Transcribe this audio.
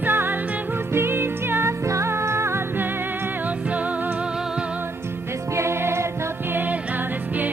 Salve justicia, salve, oh sol. Despierta, tierra, despierta.